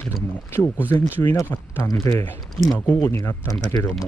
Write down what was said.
けども、今日午前中いなかったんで、今午後になったんだけども。